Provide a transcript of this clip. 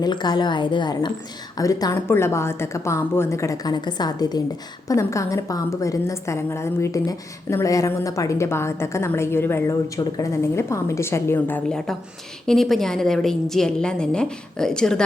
വേനൽക്കാലം ആയത് കാരണം അവർ തണുപ്പുള്ള ഭാഗത്തൊക്കെ പാമ്പ് വന്ന് കിടക്കാനൊക്കെ സാധ്യതയുണ്ട്. അപ്പോൾ നമുക്ക് അങ്ങനെ പാമ്പ് വരുന്ന സ്ഥലങ്ങൾ, അത് വീട്ടിന് നമ്മൾ ഇറങ്ങുന്ന പടിന്റെ ഭാഗത്തൊക്കെ നമ്മൾ ഈ ഒരു വെള്ളം ഒഴിച്ചു കൊടുക്കണമെന്നുണ്ടെങ്കിൽ പാമ്പിന്റെ ശല്യം ഉണ്ടാവില്ല കേട്ടോ. ഇനിയിപ്പോൾ ഞാനിത് ഇവിടെ ഇഞ്ചിയെല്ലാം തന്നെ ചെറുതായി.